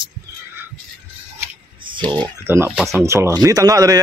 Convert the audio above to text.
So, kita nak pasang solar. Ni tangga tadi ya.